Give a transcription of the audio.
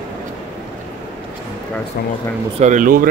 Acá estamos en el Museo del Louvre.